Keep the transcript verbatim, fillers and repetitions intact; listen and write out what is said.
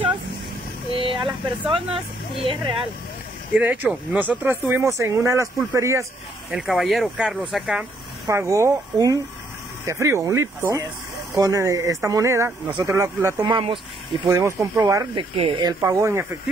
Eh, a las personas y es real. Y de hecho, nosotros estuvimos en una de las pulperías, el caballero Carlos acá pagó un té frío, un Lipton, con esta moneda. Nosotros la, la tomamos y pudimos comprobar de que él pagó en efectivo.